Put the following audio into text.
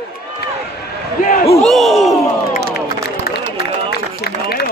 Yeah! Ooh!